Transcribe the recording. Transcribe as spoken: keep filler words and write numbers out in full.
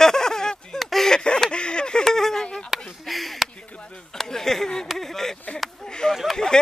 Fifteen. I think that's actually the worst.